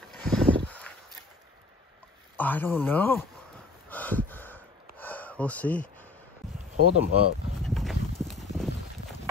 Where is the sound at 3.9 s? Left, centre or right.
Centre.